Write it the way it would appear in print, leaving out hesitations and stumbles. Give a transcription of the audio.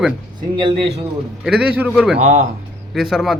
Single দিয়ে শুরু করুন। এটা দিয়ে শুরু করবেন? হ্যাঁ। রেসার মাদি।